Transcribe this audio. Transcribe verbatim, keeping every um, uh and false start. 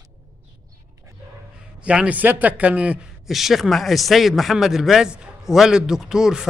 يعني سيادتك كان الشيخ مع السيد محمد الباز والد الدكتور.